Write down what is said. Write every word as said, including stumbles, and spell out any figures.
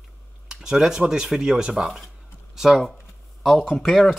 So that's what this video is about. So I'll compare it.